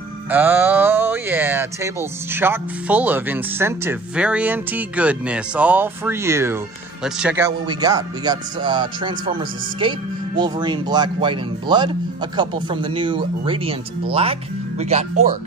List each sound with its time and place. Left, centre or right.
0.3 s speech: centre